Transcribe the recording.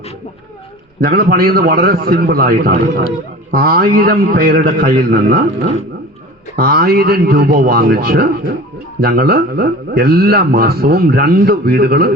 ഞങ്ങൾ പണിയുന്നത് വളരെ സിമ്പിളായിട്ടാണ്. 1000 പേരുടെ കയ്യിൽ നിന്ന് 1000 രൂപ വാങ്ങിച്ച് ഞങ്ങൾ എല്ലാ മാസവും 2 വീടുകൾ.